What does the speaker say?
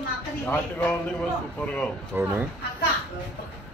ఘాటుగా ఉంది, సూపర్గా ఉంది. అవునా?